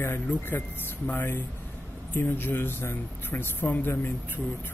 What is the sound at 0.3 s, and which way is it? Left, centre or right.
Speech, left.